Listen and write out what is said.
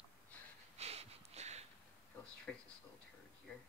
Let's trace this little turd here.